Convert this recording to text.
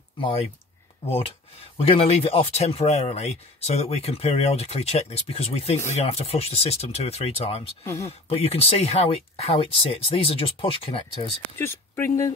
My wood. We're going to leave it off temporarily so that we can periodically check this, because we think we're going to have to flush the system 2 or 3 times. But you can see how it sits. These are just push connectors. Just bring the